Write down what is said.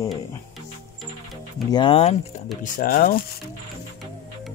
Kemudian kita ambil pisau.